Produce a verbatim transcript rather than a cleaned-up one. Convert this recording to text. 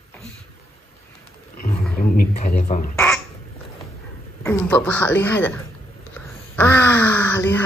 嗯，没开点放。嗯，宝宝好厉害的，啊，好厉害。